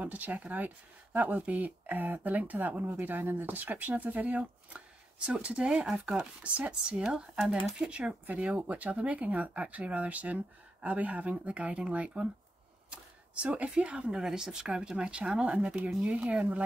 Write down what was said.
Want to check it out, that will be, the link to that one will be down in the description of the video. So today I've got Set Sail, and in a future video, which I'll be making actually rather soon, I'll be having the Guiding Light one. So if you haven't already subscribed to my channel and maybe you're new here and would like